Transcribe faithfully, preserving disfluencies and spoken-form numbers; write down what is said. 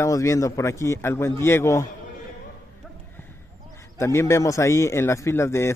Estamos viendo por aquí al buen Diego. También vemos ahí en las filas de